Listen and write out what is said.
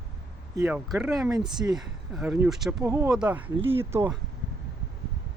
Я в Кременці, гарнюща погода, літо.